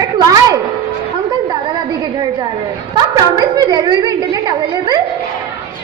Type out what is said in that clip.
But why? हम कल दादा दादी के घर जा रहे हैं। Papa, promise me there will be internet available.